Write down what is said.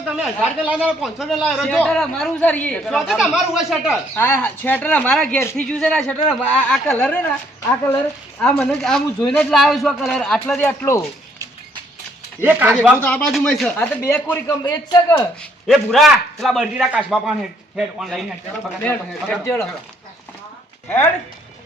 તમે 1000 રૂપિયા લાવ્યા, 500 રૂપિયા લાવ્યો છો. શેટર અમારું છે રે. તો તમારું હોય શટર. આ શેટર અમારા ઘેરથી જ્યું છે ને, આ શેટર આ કલર રે ને, આ કલર આ મને આ હું જોઈને જ લાવ્યો છું. આ કલર આટલાથી આટલો. એ કાચબા. તો આ બાજુમાં છે. આ તો બે કોરી કમ એ જ છે કે. એ ભૂરા, પેલા બંટીના કાચબા પણ હેડ હેડ ઓનલાઈન હેડ. હેડ, હેડ, ચલો. હેડ.